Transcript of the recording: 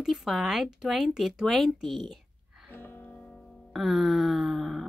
25, 2020.